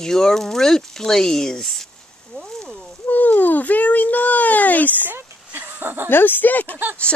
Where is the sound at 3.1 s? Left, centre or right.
Left.